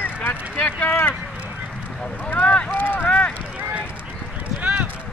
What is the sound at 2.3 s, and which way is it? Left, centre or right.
Speech, centre.